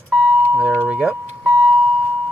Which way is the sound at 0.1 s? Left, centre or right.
Right.